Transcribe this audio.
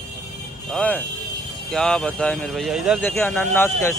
क्या बताएं मेरे भैया। इधर देखिए अनानास कैसे।